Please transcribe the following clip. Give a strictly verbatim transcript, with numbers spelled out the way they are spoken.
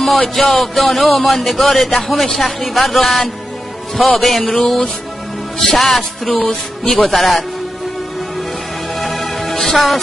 اما جاودانه و ماندگار دهم شهریور را تا به امروز شصت روز می‌گذرد. شصت.